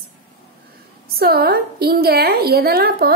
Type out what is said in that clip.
so இங்க எதெல்லாம் இப்போ